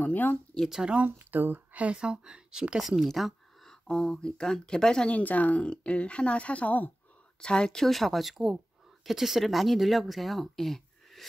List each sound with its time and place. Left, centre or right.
0.0 s speech: left
0.7 s speech: centre
1.3 s speech: right
2.0 s speech: centre
3.0 s a sound: centre
3.8 s speech: centre
5.0 s speech: left
7.3 s speech: centre
7.8 s speech: centre